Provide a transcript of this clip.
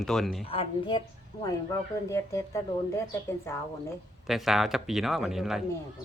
ต้นนี่ อันเฮ็ดห้วยเว้าพื้นเฮ็ดแต่โดนเด้แต่เป็นสาวพุ่นเด้ แต่สาวจักปีเนาะบัดนี้ไร แม่